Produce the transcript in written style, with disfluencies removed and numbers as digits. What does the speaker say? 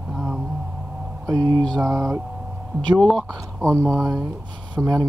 I use Dual-Lock on for mounting.